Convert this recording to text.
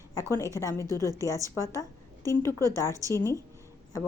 এখন এখানে আমি দুটো তেজপাতা, 3 টুকরো দারচিনি এবং